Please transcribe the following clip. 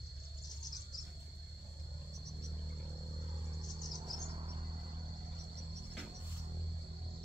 (no speech)